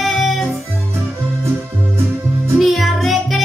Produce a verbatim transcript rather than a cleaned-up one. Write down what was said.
Ni a recrear.